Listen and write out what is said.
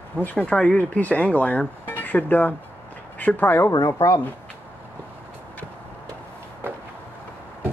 I'm just going to try to use a piece of angle iron. Should pry over, no problem.